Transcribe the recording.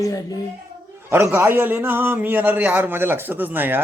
अरे गाय आले ना. हा, मी येणार यार, माझ्या लक्षातच नाही यार.